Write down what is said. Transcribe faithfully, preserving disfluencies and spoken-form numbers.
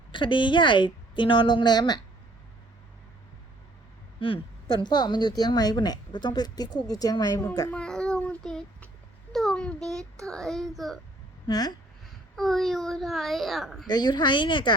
คดีใหญ่ตี้นอนโรงแรมอะ อืม เปิ้นฟ้องมันอยู่เจียงใหม่ปู้นแหละ บ่ต้องไปติดคุกอยู่เจียงใหม่ปู้นกะ มาลงติด ตรงติดไทยก็ ฮะ เออ อยู่ไทยอะ ก็อยู่ไทยเนี่ยกะ